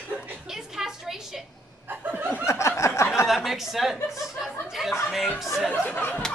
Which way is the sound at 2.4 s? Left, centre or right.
Left.